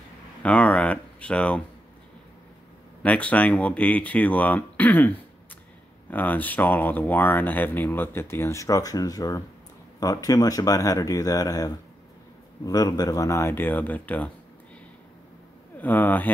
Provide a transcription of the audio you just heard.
Alright, so next thing will be to install all the wiring. I haven't even looked at the instructions or thought too much about how to do that. I have a little bit of an idea, but I